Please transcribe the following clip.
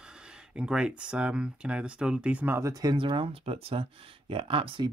In Greats, you know, there's still a decent amount of the tins around, but yeah, absolutely.